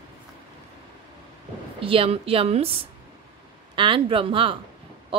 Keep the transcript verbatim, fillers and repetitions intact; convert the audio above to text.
Yam, Yams and Brahma.